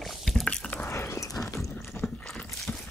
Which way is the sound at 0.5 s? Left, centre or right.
Left.